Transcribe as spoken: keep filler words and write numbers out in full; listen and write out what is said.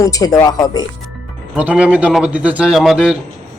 পৌঁছে দেওয়া হবে। প্রথমে আমি ধন্যবাদ দিতে চাই আমাদের।